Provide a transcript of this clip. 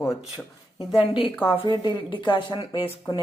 ఇదండి coffee decoction వేసుకునే.